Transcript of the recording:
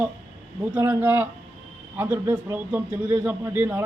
నూతనంగా ఆంధ్రప్రదేశ్ ప్రభుత్వం తెలుగుదేశం పార్టీ నారా.